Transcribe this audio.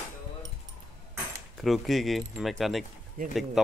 Grogi iki mekanik TikTok.